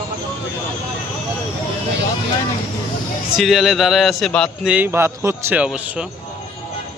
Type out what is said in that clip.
সিরিয়ালে দাঁড়ায় আছে, ভাত নেই, ভাত হচ্ছে অবশ্য।